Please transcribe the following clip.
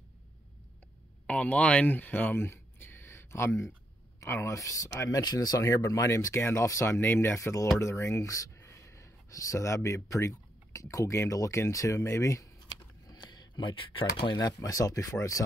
Online, I don't know if I mentioned this on here, but my name's Gandolf, so I'm named after the Lord of the Rings. So that'd be a pretty cool game to look into, maybe. I might try playing that myself before I sell.